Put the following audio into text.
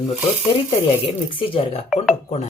ಅಂದ್ಬಿಟ್ಟು ತರಿ ತರಿಯಾಗಿ ಮಿಕ್ಸಿ ಜಾರ್ಗೆ ಹಾಕ್ಕೊಂಡು ರುಬ್ಕೋಣ.